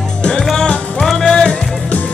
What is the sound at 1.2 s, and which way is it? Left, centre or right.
Music, centre.